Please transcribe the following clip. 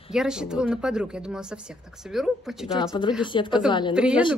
Я рассчитывала на подруг, я думала, со всех так соберу по чуть-чуть. Да, подруги все отказали. Приеду,